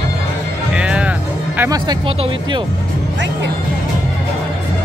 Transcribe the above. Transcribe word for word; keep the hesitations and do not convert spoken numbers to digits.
Yeah, I must take photo with you. Thank you.